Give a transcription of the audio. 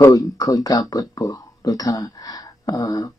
ឃើញការពិត ព្រោះដូចថាអឺ។